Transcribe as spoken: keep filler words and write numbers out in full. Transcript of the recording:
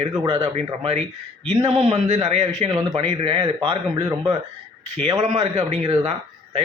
எடுக்கக்கூடாது அப்படின்ற மாதிரி இன்னமும் வந்து நிறைய விஷயங்கள் வந்து பண்ணிகிட்டு இருக்காங்க. அதை பார்க்கும் பொழுது ரொம்ப கேவலமாக இருக்குது அப்படிங்கிறது தான்.